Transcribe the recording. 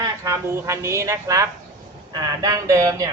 คาบูคันนี้นะครับ ดั้งเดิมเนี่ย